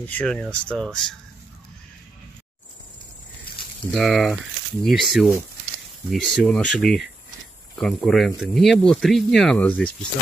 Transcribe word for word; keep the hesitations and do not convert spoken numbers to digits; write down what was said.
Ничего не осталось. Да, не все. Не все нашли конкуренты. Не было три дня нас здесь, представляете?